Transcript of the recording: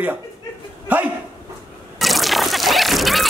Hai.